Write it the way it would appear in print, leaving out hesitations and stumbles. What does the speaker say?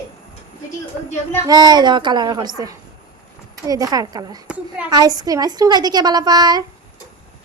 এই দেখো কালার করছে, এই দেখার colour. Ice cream, ice cream খাইতে কে ভালো পায়?